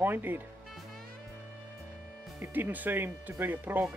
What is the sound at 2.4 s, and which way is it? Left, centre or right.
Speech, right.